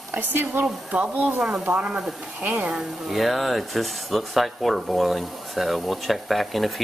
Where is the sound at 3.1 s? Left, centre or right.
Centre.